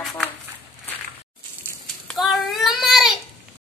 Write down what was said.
കള്ളന്മാര്.